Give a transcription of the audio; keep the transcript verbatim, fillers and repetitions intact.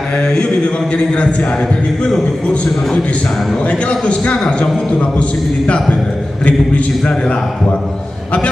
Eh, io vi devo anche ringraziare perché quello che forse non tutti sanno è che la Toscana ha già avuto una possibilità per ripubblicizzare l'acqua. Abbiamo